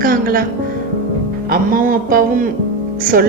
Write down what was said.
இருக்காங்களா? அம்மாவும் அப்பாவும் சொல்ல.